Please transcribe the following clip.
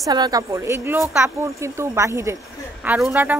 সালোয়ার কাপড়, এগুলো কাপড় কিন্তু বাহিরের। আর ওনাটা।